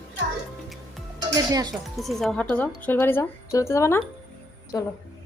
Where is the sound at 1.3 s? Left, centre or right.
Centre.